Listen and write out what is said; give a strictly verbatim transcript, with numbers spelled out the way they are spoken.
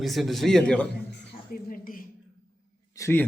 Shri ಅಂತ ಹೇಳೋ. Happy birthday. Shri.